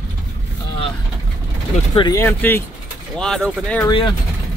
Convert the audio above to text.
Looks pretty empty, wide open area.